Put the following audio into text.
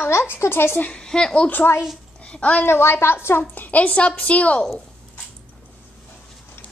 Next contestant will try on the Wipeout song is Sub-Zero.